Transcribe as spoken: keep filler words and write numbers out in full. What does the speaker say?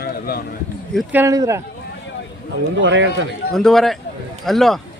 ಇವತ್ತೇನು ಹೇಳಿದ್ರ? ಒಂದೂವರೆ ಹೇಳ್ತಾನೆ. ಒಂದೂವರೆ. ಅಲ್ಲೋ?